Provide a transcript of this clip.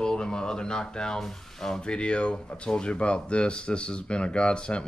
In my other knockdown video, I told you about this. This has been a godsend.